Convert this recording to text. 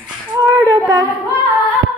Backward, backward.